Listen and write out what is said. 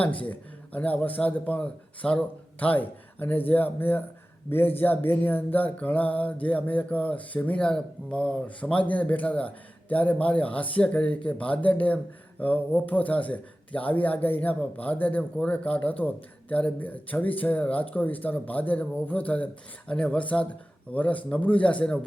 છે અને આ વરસાદ પણ સારો થાય. અને જે અમે 2002ની અંદર ઘણા જે અમે એક સેમિનાર સમાજને બેઠા હતા ત્યારે મારે હાસ્ય કરી કે ભાદર ડેમ ઓફો થશે, કે આવી આગાહી ના, પણ ભાદર ડેમ કોરે કાટ હતો ત્યારે 26/6 રાજકોટ વિસ્તારનો ભાદર ડેમ ઓફો થશે અને વરસાદ વરસ નબળું જશે અને.